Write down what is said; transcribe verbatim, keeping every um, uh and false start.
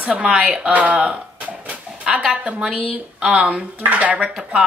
To my, uh, I got the money um, through direct deposit.